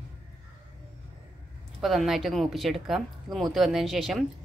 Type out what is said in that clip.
അപ്പോൾ നന്നായിട്ടൊന്ന് മൂപ്പിച്ചെടുക്കാം. ഇത് മൂത്ത് വന്നതിന് ശേഷം